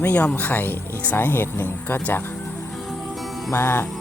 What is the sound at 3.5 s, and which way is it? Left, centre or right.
Music, left.